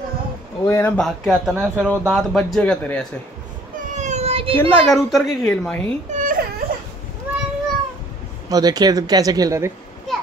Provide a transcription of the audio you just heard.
वो है ना भाग के आता ना, फिर वो दांत बज जाएगा तेरे ऐसे। खेलना कर, उतर के खेल माही। और देखिए कैसे खेल रहा है, देख।